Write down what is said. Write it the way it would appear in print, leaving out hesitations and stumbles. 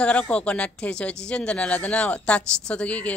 Gara coconut the cho chi jen dana la dana touch so to ki.